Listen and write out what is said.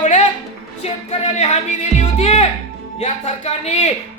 वेळेस शेतकऱ्याला हमी दिली होती. या सरकारने.